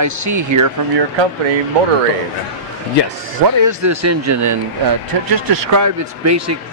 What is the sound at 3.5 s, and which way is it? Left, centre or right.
Speech, right.